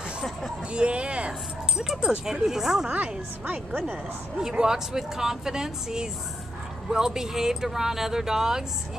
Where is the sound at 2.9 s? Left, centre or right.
Right.